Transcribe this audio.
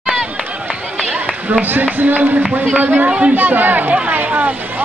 Girls 6 and under, 25-yard freestyle.